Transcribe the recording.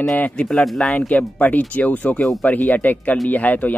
ने the blood line के बड़ी जे ऊसो के ऊपर ही अटैक कर लिया है। तो।